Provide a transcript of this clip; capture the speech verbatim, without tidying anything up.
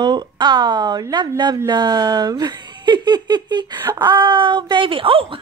Oh, love, love, love. Oh, baby. Oh.